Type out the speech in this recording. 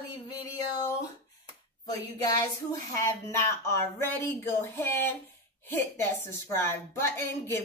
Video. For you guys who have not already, go ahead, hit that subscribe button, give